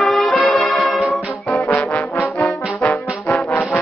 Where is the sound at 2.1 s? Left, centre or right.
Left.